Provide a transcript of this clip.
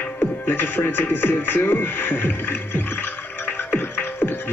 Let your friend take a sip too.